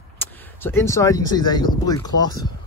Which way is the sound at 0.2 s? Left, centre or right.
Centre.